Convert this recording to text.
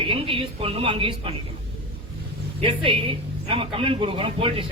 எங்க யூஸ் பண்ணணுமோ அங்க யூஸ் பண்ணிக்கணும். எஸ்ஐ நம்ம கம்ப்ளைண்ட் கொடுக்கணும் போலீஸ்.